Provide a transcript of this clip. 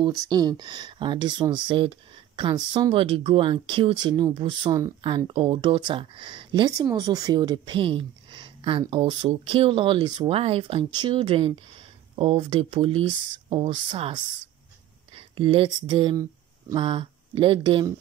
In. This one said, can somebody go and kill Tinubu's son and or daughter? Let him also feel the pain and also kill all his wife and children of the police or SARS. Let them.